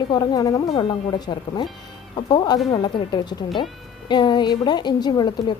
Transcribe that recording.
കുറഞ്ഞാണെങ്കിൽ നമ്മൾ വെള്ളം കൂടെ ചേർക്കുമേ. അപ്പോൾ അതും വെള്ളത്തിലിട്ട് വെച്ചിട്ടുണ്ട്. ഇവിടെ ഇഞ്ചി വെളുത്തുള്ളിയൊക്കെ.